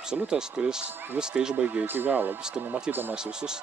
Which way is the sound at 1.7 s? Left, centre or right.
Right.